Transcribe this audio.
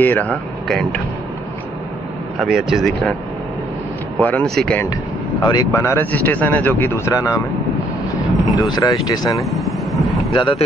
ये रहा कैंट, अभी अच्छे से दिख रहा है, वाराणसी कैंट। और एक बनारस स्टेशन है जो कि दूसरा नाम है, दूसरा स्टेशन है। ज़्यादातर।